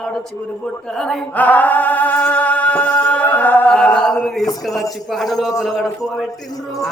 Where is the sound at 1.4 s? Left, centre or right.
Left.